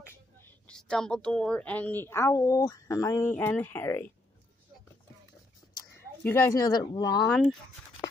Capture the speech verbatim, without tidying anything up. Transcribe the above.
Just Dumbledore and the owl, Hermione and Harry. You guys know that Ron